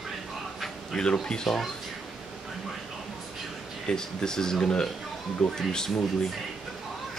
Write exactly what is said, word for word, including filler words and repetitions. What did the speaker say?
your little piece off, it's, this isn't gonna go through smoothly.